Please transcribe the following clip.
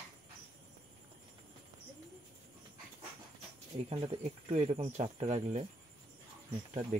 এইখানটাতে একটু এরকম চাপটা রাখলে মুখটা।